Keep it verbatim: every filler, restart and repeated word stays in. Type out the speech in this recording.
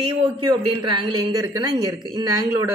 P O Q அப்படின்ற angle எங்கே இருக்குன்னா இங்கே இருக்குது. இந்த ஆங்கிளோட.